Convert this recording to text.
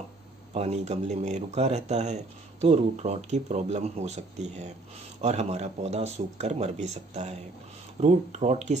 पानी गमले में रुका रहता है तो रूट रॉट की प्रॉब्लम हो सकती है और हमारा पौधा सूख कर मर भी सकता है। रूट रॉट की।